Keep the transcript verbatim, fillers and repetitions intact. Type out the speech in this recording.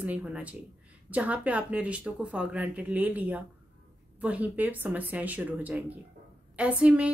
नहीं होना चाहिए। जहाँ पे आपने रिश्तों को फॉर ग्रांटेड ले लिया, वहीं पे समस्याएं शुरू हो जाएंगी। ऐसे में।